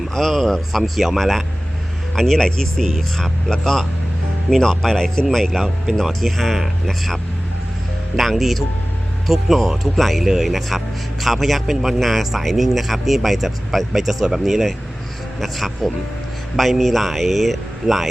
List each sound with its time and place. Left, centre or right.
0.1 s speech: centre